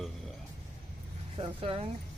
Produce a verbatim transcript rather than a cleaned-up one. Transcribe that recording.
చూడండి.